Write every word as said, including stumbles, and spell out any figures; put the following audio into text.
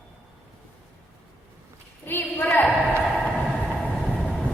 Рій вперед!